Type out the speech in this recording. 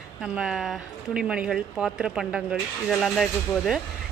நம்ம துணிமணிகள், பாத்திர பண்டங்கள் இதெல்லாம் தான் இருக்க போகுது.